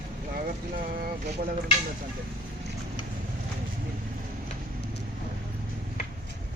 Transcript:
నాగార్జున గోపాల్ దగ్గర ఉండొచ్చు అంతే.